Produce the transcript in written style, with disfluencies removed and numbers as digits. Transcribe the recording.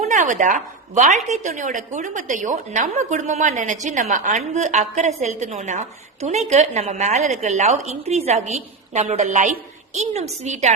மூணாவதா, வாழ்க்கை துணையோட குடும்பத்தையும் நம்ம குடும்பமா நினைச்சு நம்ம அன்பு அக்கறை செலுத்தணும்னா துணைக்கு நம்ம மேல இருக்கிற லவ் இன்க்ரீஸ் ஆகி நம்மளோட லைஃப் இன்னும் ஸ்வீட்டா.